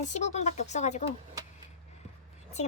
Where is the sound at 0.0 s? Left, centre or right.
Left.